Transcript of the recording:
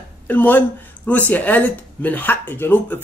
المهم روسيا قالت من حق جنوب.